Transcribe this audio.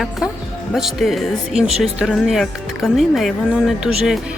Бачите, з іншої сторони як тканина, і воно не дуже.